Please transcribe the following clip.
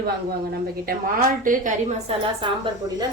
வாங்குவாங்க நம்ம கிட்ட. மால்ட்டு, கறி மசாலா, சாம்பார் பொடிலாம்.